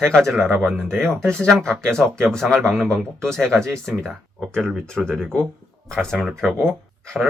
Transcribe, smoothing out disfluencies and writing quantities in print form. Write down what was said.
세 가지를 알아봤는데요. 헬스장 밖에서 어깨 부상을 막는 방법도 세 가지 있습니다. 어깨를 밑으로 내리고 가슴을 펴고 팔을